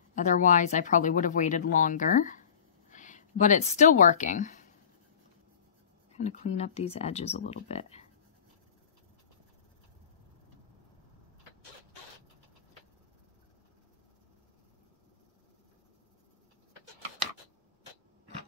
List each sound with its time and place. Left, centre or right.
0.1 s a woman's voice: centre
6.1 s speech: centre